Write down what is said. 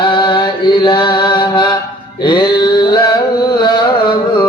ইলাহা ইল্লাল্লাহ।